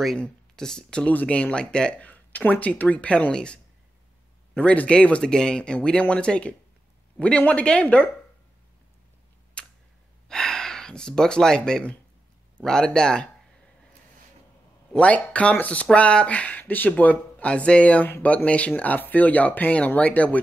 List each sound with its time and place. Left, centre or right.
0.2 s speech: centre
1.0 s speech: left
2.0 s speech: left
4.6 s speech: left
9.6 s camera: left
10.2 s speech: centre
14.9 s speech: left